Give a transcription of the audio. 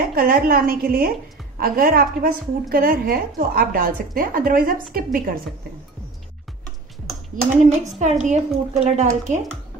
Colour लाने के लिए अगर आपके पास फूड कलर है तो आप डाल सकते हैं, अदरवाइज आप स्किप भी कर सकते हैं। ये मैंने मिक्स कर दिया फूड कलर डाल के।